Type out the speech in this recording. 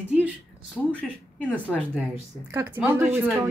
Сидишь, слушаешь и наслаждаешься. Как тебе Молодой человек.